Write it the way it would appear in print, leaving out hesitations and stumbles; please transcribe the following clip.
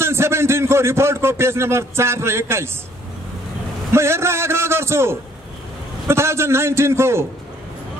17 को रिपोर्टको page number 4 र 21 म हेर्न आग्रह गर्छु। 2019 को।